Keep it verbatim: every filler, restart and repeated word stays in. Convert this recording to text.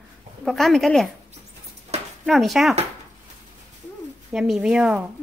Có cá mình cái liền. Nó mình sao? Nhà mì bây giờ.